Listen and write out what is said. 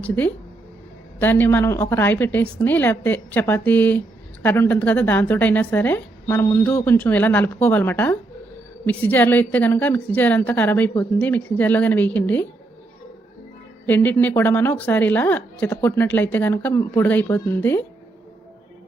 మంచిది. దాన్ని మనం ఒక రాయి పెట్టేసుకుని, లేకపోతే చపాతీ కర్ర ఉంటుంది కదా, దాంతో అయినా సరే మనం ముందు కొంచెం ఇలా నలుపుకోవాలన్నమాట. మిక్సీ జార్లో ఎత్తే కనుక మిక్సీ జార్ అంతా ఖరాబ్ అయిపోతుంది. మిక్సీ జార్లో కానీ వేయకండి. రెండింటిని కూడా మనం ఒకసారి ఇలా చితకొట్టినట్లయితే కనుక పొడుగు అయిపోతుంది.